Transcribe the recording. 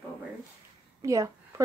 Over. Yeah.